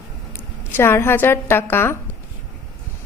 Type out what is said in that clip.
4000 টাকা।